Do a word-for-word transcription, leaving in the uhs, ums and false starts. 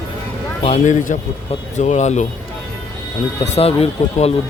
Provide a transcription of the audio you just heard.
पानेरीच्या footpath जवळ आलो आणि तसा वीर कोतवाल.